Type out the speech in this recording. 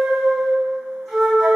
(no speech)